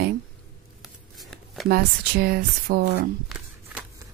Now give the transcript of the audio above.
Messages for.